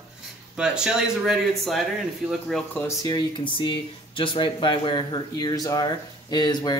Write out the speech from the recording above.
But Shelly is a red-eared slider, and if you look real close here, you can see just right by where her ears are is where